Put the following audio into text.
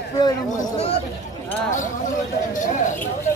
இப்பவே முடிவு.